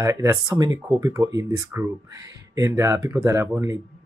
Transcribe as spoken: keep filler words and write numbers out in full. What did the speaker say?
Uh, there's so many cool people in this group, and uh, people that I've only